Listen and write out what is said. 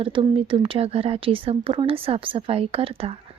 तुम्ही तुमच्या घराची संपूर्ण साफसफाई करता.